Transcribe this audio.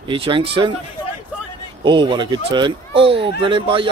Here's Yankson. Oh, what a good turn. Oh, brilliant by